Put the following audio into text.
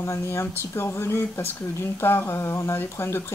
On en est un petit peu revenu parce que d'une part, on a des problèmes de